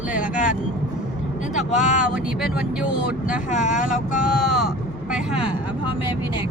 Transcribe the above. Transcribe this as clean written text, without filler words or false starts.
เลยละกัน เนื่องจากว่าวันนี้เป็นวันหยุดนะคะ แล้วก็ไปหาพ่อแม่พี่แน็ก